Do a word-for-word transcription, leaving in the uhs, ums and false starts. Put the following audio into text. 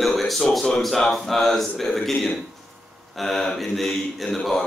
Little bit. Saul saw himself as a bit of a Gideon um, in the in the Bible.